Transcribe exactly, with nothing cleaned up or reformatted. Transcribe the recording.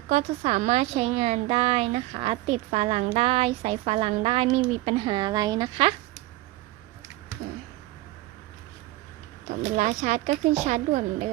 ก็จะสามารถใช้งานได้นะคะ ติดฝาหลังได้ ใส่ฝาหลังได้ไม่มีปัญหาอะไรนะคะ ต่อเวลาชาร์จก็ขึ้นชาร์จด่วนเหมือนเดิม